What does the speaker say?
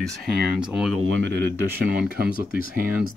These hands, only the limited edition one comes with these hands.